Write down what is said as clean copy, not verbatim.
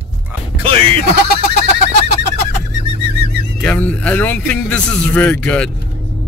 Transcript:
Clean! Gavin, I don't think this is very good.